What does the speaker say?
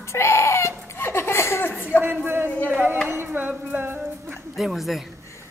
In the name of love. Dajmo zdaj.